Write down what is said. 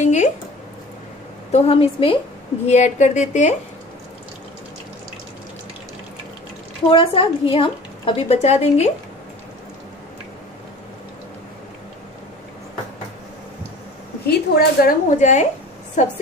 तो हम इसमें घी ऐड कर देते हैं। थोड़ा सा घी हम अभी बचा देंगे। घी थोड़ा गर्म हो जाए। सबसे